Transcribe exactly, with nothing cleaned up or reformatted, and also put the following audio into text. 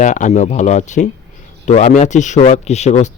আমিও ভালো আছি। তো আমি আছি সোহাগ কিশোরগঞ্জ।